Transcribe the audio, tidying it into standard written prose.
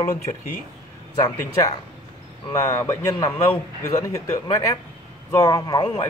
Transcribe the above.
Luân chuyển khí, giảm tình trạng là bệnh nhân nằm lâu dẫn đến hiện tượng loét ép do máu ngoại.